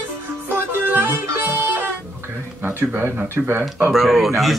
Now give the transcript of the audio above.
Okay, not too bad, not too bad. Okay, bro, now